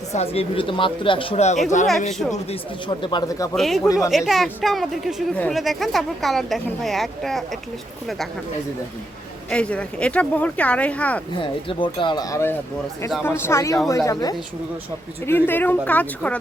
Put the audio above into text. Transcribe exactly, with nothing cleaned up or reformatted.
আজকে এই ভিডিওতে মাত্র একশো টাকা করে। এগুলো যারা নেবেন একটু একশো। দ্রুত স্ক্রিনশট দিয়ে পাঠাতে, কাপড়ের পরিমাণ এইগুলো এটা একটা আমাদেরকে শুধু খুলে দেখান, তারপর কালার দেখান ভাই, একটা এটলিস্ট খুলে দেখান। এই যে দেখেন। এই যে দেখেন, এটা বহর কি আড়াই হাত? হ্যাঁ, এটা বড়টা আড়- আড়াই হাত বড় আছে। জামা, এটা তাহলে শাড়িও শাড়ি, গাউন, লেহেঙ্গা হয়ে যাবে। থেকে শুরু করে সবকিছু তৈরি এটা কিন্তু এরকম করতে পারবেন কিন্তু। কাজ করা।